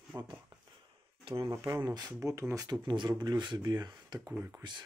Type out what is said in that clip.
Отак. То, напевно, в суботу наступну зроблю собі таку якусь.